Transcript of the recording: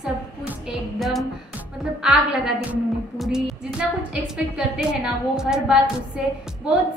सब कुछ एकदम मतलब आग लगा दी उन्होंने पूरी। जितना कुछ एक्सपेक्ट करते हैं ना वो हर बार उससे बहुत।